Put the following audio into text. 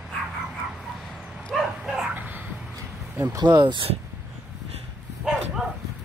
And plus,